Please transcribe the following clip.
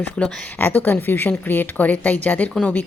মানুষগুলো এত confusion create করে। তাই যাদের কোনো